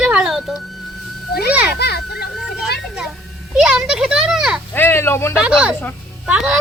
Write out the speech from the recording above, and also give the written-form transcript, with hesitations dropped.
ভালো হতো, বুঝলে? কি, আমি তো খেতে পারবো না। এই লবণটা পাগল। পাগল।